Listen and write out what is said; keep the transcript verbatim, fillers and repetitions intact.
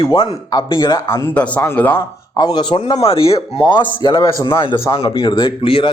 One அப்படிங்கிற அந்த song தான். அவங்க சொன்ன மாதிரியே மாஸ் எலவேஷன் தான் இந்த சாங் அப்படிங்கிறது கிளியராக.